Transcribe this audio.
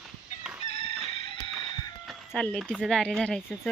चाललंय तिचं दारे धरायचं.